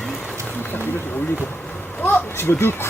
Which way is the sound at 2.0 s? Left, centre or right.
Left.